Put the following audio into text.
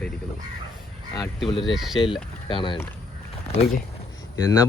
ഇരിക്കുന്നത്. അടിപൊളി, രക്ഷയില്ല കാണാനായിട്ട്. നോക്കി എന്നാ.